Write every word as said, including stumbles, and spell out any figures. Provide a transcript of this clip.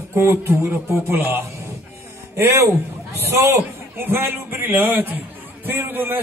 Cultura popular. Eu sou um velho brilhante, filho do mestre.